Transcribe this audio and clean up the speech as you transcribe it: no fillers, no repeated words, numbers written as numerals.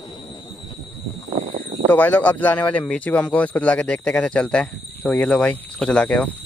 तो भाई लोग अब चलाने वाले मिर्ची बम को, इसको चला के देखते हैं कैसे चलता है। तो ये लो भाई इसको चला के आओ।